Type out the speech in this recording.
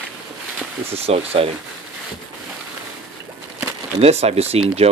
This is so exciting. And this I've been seeing Joe